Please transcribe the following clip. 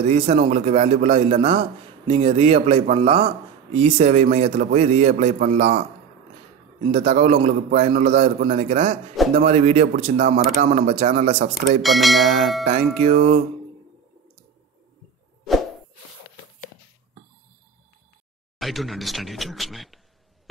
Reason உங்களுக்கு வேல்யூபிளாக இல்லைன்னா நீங்கள் ரீஅப்ளை பண்ணலாம். இ சேவை மையத்தில் போய் ரீஅப்ளை பண்ணலாம். இந்த தகவல் உங்களுக்கு பயனுள்ளதாக இருக்கும்னு நினைக்கிறேன். இந்த மாதிரி வீடியோ பிடிச்சிருந்தா மறக்காமல் நம்ம சேனலை சப்ஸ்கிரைப் பண்ணுங்கள். Thank you. I don't understand your jokes, man.